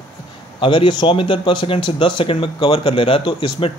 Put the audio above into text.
अगर ये 100 मीटर पर सेकंड से 10 सेकंड में कवर कर ले रहा है तो इसमें।